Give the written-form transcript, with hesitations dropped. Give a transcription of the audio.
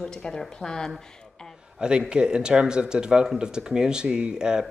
Put together a plan. I think in terms of the development of the community.